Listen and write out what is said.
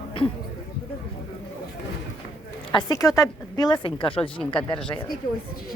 А скільки ота білесенька, що жінка держить? Скільки ось?